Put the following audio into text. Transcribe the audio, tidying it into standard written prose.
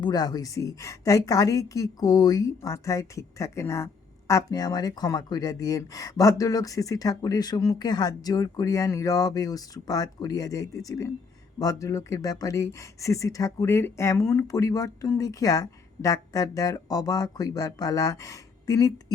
বুড়া হইছি, তাই কারে কি কই মাথায় ঠিক থাকে না। আপনি আমারে ক্ষমা কইরা দিয়েন। ভদ্রলোক শ্রী ঠাকুরের সম্মুখে হাত জোড় করিয়া নীরবে অশ্রুপাত করিয়া যাইতেছিলেন। ভদ্রলোকের ব্যাপারে শ্রী ঠাকুরের এমন পরিবর্তন দেখিয়া ডাক্তারদার অবাক হইবার পালা। তিনি।